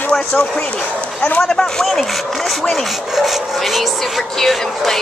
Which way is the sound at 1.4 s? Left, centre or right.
Centre.